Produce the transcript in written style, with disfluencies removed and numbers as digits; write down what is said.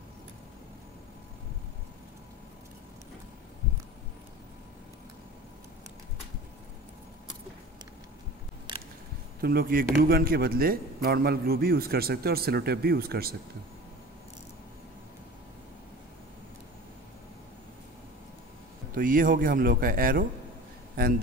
तुम लोग ये ग्लू गन के बदले नॉर्मल ग्लू भी यूज़ कर सकते हो और सेलो टेप भी यूज़ कर सकते हो। तो ये हो गया हम लोग का एरो। एंड।